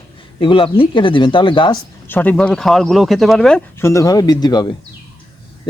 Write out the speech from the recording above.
এগুলো আপনি কেটে দিবেন, তাহলে গাছ সঠিকভাবে খাবারগুলোও খেতে পারবে, সুন্দরভাবে বৃদ্ধি পাবে।